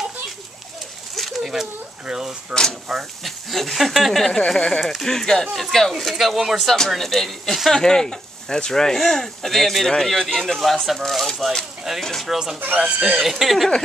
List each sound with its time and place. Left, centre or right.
1.1 s a sound: centre
2.9 s speech: centre
4.5 s speech: centre
7.0 s speech: centre
12.3 s speech: centre
12.5 s speech: right
13.2 s speech: centre